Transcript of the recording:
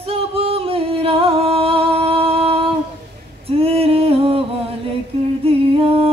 सब मेरा तेरे हवाले कर दिया।